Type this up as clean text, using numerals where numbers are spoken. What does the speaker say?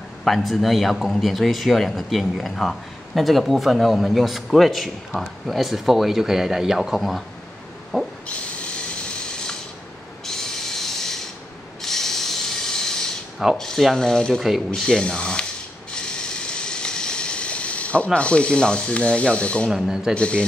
板子呢也要供电，所以需要两个电源哈。那这个部分呢，我们用 Scratch 哈，用 S4A 就可以来遥控哦。好，这样呢就可以无线了哈。好，那慧君老师呢要的功能呢，在这边。